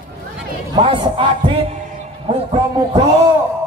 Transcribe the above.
Mas Adit, muga-muga.